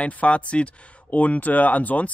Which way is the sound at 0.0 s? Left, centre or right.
Left.